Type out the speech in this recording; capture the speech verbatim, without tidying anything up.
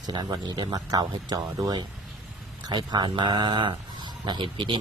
ฉะนั้นวันนี้ได้มาเกาให้จอด้วย ใครผ่านมานะเห็นพี่นิ่ม